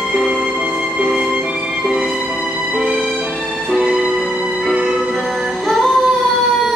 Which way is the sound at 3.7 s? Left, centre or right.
Centre.